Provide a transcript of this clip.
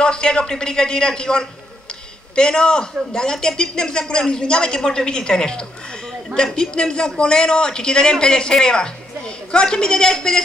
Седо при бригадирът и он: Пено, дай да те пипнем за колено. Извинявайте, може да видите нещо. Да пипнем за колено, че ти дадем 50 лева. Кой ще ми дадеш 50?